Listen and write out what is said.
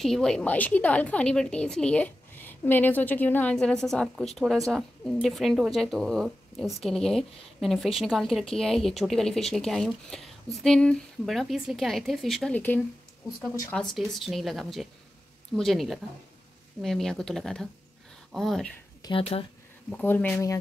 वही माश की दाल खानी पड़ती है, इसलिए मैंने सोचा क्यों ना आज ज़रा सा साथ कुछ थोड़ा सा डिफरेंट हो जाए, तो उसके लिए मैंने फ़िश निकाल के रखी है। ये छोटी वाली फ़िश लेके आई हूँ। उस दिन बड़ा पीस लेके आए थे फ़िश का, लेकिन उसका कुछ ख़ास टेस्ट नहीं लगा मुझे नहीं लगा, मेरे मियाँ को तो लगा था। और क्या था बकौल मेरे मियाँ।